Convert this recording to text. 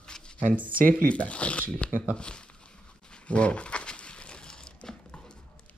And safely packed actually. Wow.